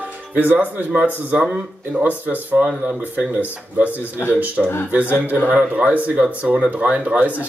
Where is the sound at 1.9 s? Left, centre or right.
Right.